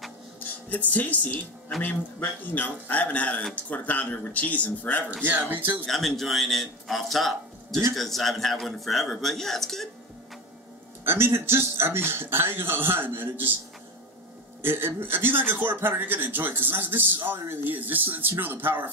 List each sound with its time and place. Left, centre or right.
0.7 s a man's voice: left
5.2 s speech: right
5.9 s a man's voice: centre
11.1 s a man's voice: right
14.6 s speech: right